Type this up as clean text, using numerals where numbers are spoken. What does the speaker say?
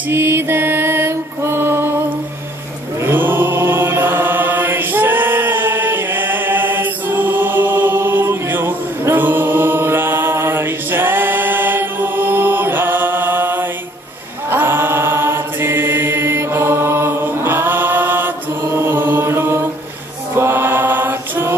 Sidełko. Lulajże Jezuniu, lulajże, lulaj, a ty go matulu w płaczu.